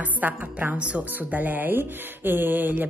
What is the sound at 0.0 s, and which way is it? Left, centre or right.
A woman's voice, right.